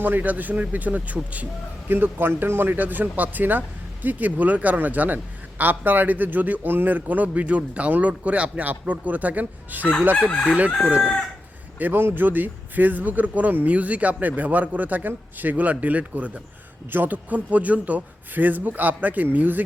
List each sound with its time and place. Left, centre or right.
0.0 s a man's voice: right
1.9 s a man's voice: right
10.2 s chicken: left
11.8 s a man's voice: right